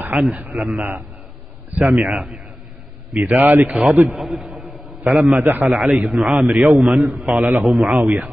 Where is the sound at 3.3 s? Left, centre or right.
Right.